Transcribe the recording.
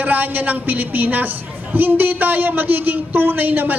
Soberanya ng Pilipinas. Hindi tayo magiging tunay na